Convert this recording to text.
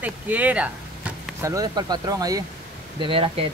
Te quiera. Saludos para el patrón ahí. De veras que